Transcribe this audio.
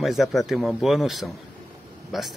Mas dá para ter uma boa noção. Bastante.